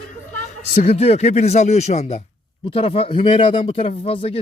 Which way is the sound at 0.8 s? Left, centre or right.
Left.